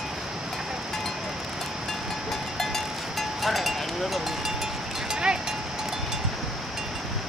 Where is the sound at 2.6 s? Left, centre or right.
Centre.